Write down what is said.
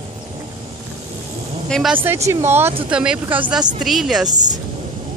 Tem bastante moto também por causa das trilhas.